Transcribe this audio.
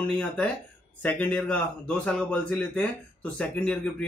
नहीं आता है। सेकेंड ईयर का 2 साल का पॉलिसी लेते हैं तो सेकेंड ईयर के।